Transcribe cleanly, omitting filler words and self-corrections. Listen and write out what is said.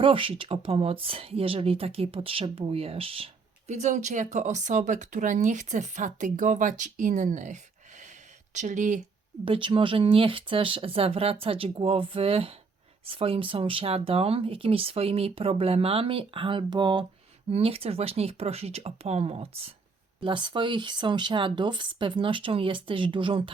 Prosić o pomoc, jeżeli takiej potrzebujesz. Widzą Cię jako osobę, która nie chce fatygować innych, czyli być może nie chcesz zawracać głowy swoim sąsiadom jakimiś swoimi problemami albo nie chcesz właśnie ich prosić o pomoc. Dla swoich sąsiadów z pewnością jesteś dużą